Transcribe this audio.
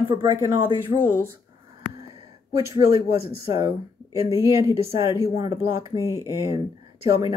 For breaking all these rules, which really wasn't so. In the end, he decided he wanted to block me and tell me